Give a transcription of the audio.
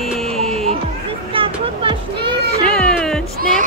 Guck mal, Schnee. Schön, Schnee.